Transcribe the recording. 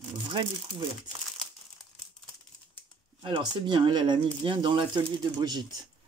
Vraie découverte. Alors, c'est bien, elle a mis bien dans l'atelier de Brigitte.